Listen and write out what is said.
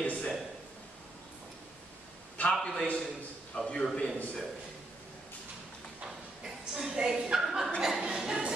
Descent. Populations of European descent. Thank you.